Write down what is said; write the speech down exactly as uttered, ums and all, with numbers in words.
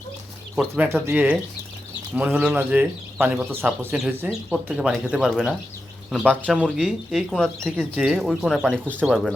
প্রথমে একটা দিয়ে মনে হলো না যে পানি পাত্র সাফিসিয়েন্ট হয়েছে, প্রত্যেকে পানি খেতে পারবে না, মানে বাচ্চা মুরগি এই কোণার থেকে যেয়ে ওই কোণায় পানি খুঁজতে পারবে না।